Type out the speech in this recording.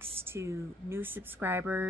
To new subscribers.